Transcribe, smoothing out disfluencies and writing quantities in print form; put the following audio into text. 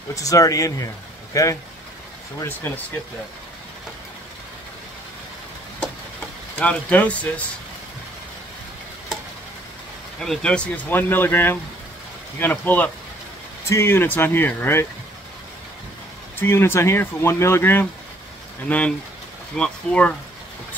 Which is already in here, okay? So we're just gonna skip that. Now to dose this, remember the dosing is 1 milligram. You're gonna pull up 2 units on here, right? 2 units on here for 1 milligram. And then if you want 4,